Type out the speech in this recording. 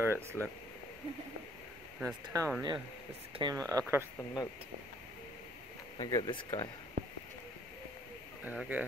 Turrets, look. There's town, yeah. Just came across the moat. I got this guy. I got.